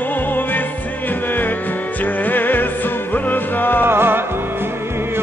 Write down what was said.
Visine, gdje su brda i